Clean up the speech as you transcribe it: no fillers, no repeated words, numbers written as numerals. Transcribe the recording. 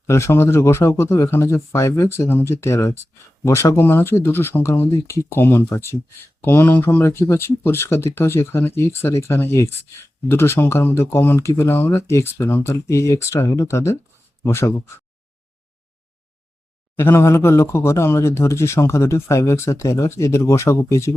তাহলে সংখ্যা দুটো গসাগু কত হবে? এখানে হচ্ছে 5x, এখানে হচ্ছে 13x। গসাগু মানে হচ্ছে দুটো সংখ্যার মধ্যে কি কমন পাচ্ছি। কমন অংশ আমরা কি পাচ্ছি? পরিষ্কার দেখতে পাচ্ছি এখানে এক্স আর এখানে এক্স, দুটো সংখ্যার মধ্যে কমন কি পেলাম আমরা? এক্স পেলাম। তাহলে এই এক্সটা হলো তাদের গসাগু। এখানে ভালো করে লক্ষ্য করো, আমরা যে ধরেছি সংখ্যা দুটি 5x আর 13x, এদের গসাগু পেয়েছি।